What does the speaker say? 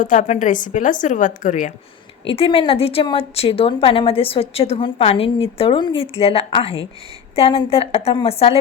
तर आपण रेसिपीला सुरुवात करूया. इथे मी नदीचे मच्छी दोन पाण्यामध्ये स्वच्छ धुवून पाणी नितळून घेतलेलं आहे. त्यानंतर आता मसाले.